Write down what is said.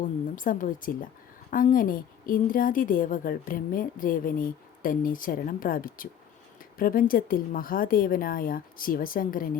ഒന്നും സംഭവിച്ചില്ല. അങ്ങനെ ഇന്ദ്രാദിദേവകൾ ബ്രഹ്മദേവനെ തന്നെ ശരണം പ്രാപിച്ചു. പ്രപഞ്ചത്തിൽ മഹാദേവനായ ശിവശങ്കരനെ.